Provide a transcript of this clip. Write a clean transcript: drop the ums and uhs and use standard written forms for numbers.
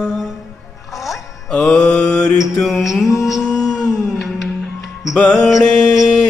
और तुम बड़े।